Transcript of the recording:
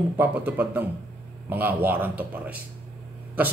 Magpapatupad ng mga warrant of arrest. Kasi